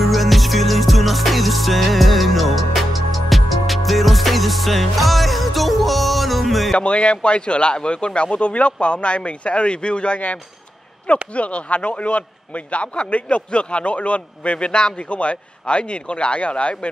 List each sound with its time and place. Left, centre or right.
0.0 s music: centre
6.8 s a man's voice: left
11.3 s a man's voice: left
15.0 s a man's voice: left